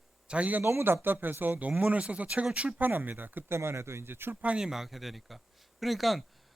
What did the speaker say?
자기가 너무 답답해서 논문을 써서 책을 출판합니다. 그때만 해도 이제 출판이 막 해야 되니까. 그러니까.